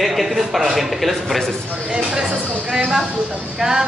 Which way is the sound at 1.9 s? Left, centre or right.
Right.